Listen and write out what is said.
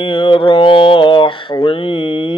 الرحيم.